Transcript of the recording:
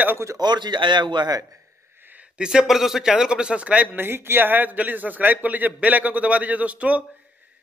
और कुछ और चीज आया हुआ है। तो इससे पहले दोस्तों चैनल को आपने सब्सक्राइब नहीं किया है तो जल्दी से सब्सक्राइब कर लीजिए, बेल आइकन को दबा दीजिए दोस्तों।